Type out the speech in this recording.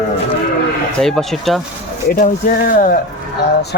আচ্ছা, এই পাশেরটা? এটা হচ্ছে।